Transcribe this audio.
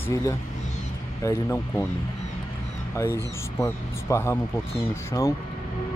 Aí ele não come. Aí a gente esparrama um pouquinho no chão.